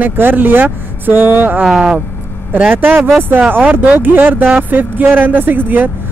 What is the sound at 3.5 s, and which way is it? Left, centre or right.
A woman's voice, right.